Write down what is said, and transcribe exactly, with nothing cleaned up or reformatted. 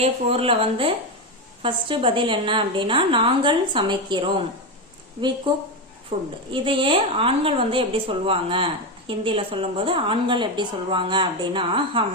ஏ ஃபோரில் வந்து ஃபஸ்ட்டு பதில் என்ன அப்படின்னா, நாங்கள் சமைக்கிறோம், We cook food. இதையே ஆண்கள் வந்து எப்படி சொல்லுவாங்க? ஹிந்தியில் சொல்லும்போது ஆண்கள் எப்படி சொல்லுவாங்க அப்படின்னா, ஹம்.